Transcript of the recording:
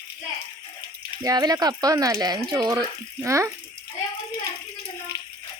രാവിലെ കപ്പ വന്നല്ലേ, ചോറ്. ആ.